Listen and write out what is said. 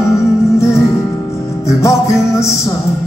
Someday they walk in the sun.